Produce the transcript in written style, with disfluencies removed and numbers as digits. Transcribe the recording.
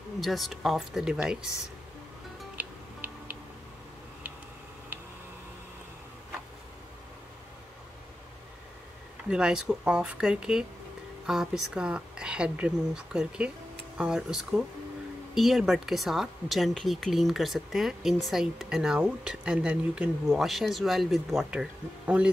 Just off the device. Device को of करके आप इसका हेड रिमूव करके और उसको ईयरबड के साथ जेंटली क्लीन कर सकते हैं inside and out, and then you can wash as well with water only.